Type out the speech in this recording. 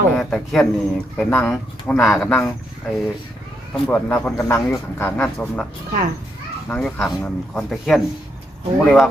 แม่ตะเคียนนี่ไปนั่งหัวหน้าก็นั่งไอ้ตำรวจนะเพิ่นก็นั่งอยู่ข้างๆงานศพนะ ค่ะ นั่งอยู่ข้างนั่นคอนตะเคียนผมก็เลยว่า